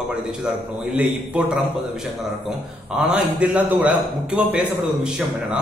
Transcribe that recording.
ஜெயிச்சதா இருக்கட்டும், இல்ல இப்போ ட்ரம்ப் அந்த விஷயங்களா இருக்கட்டும். ஆனா இது எல்லாத்தோட முக்கியமா பேசப்படுற ஒரு விஷயம் என்னன்னா,